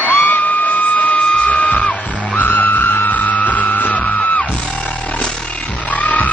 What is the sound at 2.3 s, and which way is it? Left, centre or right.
Music, left.